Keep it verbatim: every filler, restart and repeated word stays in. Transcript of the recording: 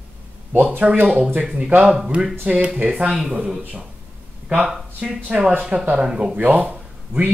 Material object니까 물체의 대상인 거죠. 그렇죠? 그러니까 실체화 시켰다라는 거고요. We.